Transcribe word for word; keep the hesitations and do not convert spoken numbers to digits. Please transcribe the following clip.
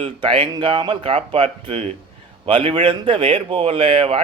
தயங்காமல் காப்பாற்று. வலுவிழந்த வேர் போல.